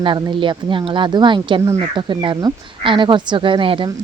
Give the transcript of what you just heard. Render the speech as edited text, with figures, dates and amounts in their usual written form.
ഉണ്ടായിരുന്നില്ല. അപ്പം ഞങ്ങളത് വാങ്ങിക്കാൻ നിന്നിട്ടൊക്കെ ഉണ്ടായിരുന്നു. അങ്ങനെ കുറച്ചൊക്കെ നേരം.